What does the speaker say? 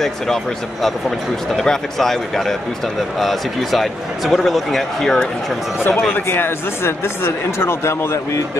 It offers a performance boost on the graphics side. We've got a boost on the CPU side. So what are we looking at here in terms of what So what we're looking at is this is an internal demo that we